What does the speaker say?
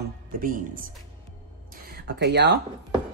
The beans. Okay, y'all.